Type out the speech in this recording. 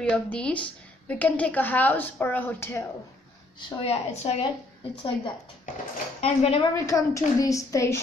Of these, we can take a house or a hotel. So yeah, it's like that. It's like that. And whenever we come to the station.